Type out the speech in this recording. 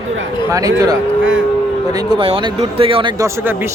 মানিক জোড়া। তো রিঙ্কু ভাই, অনেক দূর থেকে অনেক দর্শকরা।